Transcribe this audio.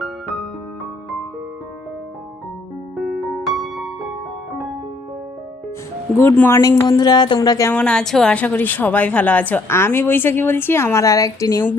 Good morning বন্ধুরা, তোমরা কেমন আছো? আশা করি সবাই ভালো আছো। আমি বৈশাখী বলছি, আমার আর একটি নিউ।